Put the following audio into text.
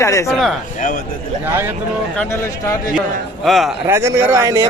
అదే సార్. రాజన్ గారు ఆయన.